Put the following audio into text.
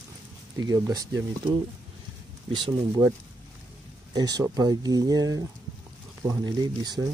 13 jam itu bisa membuat esok paginya pohon ini bisa.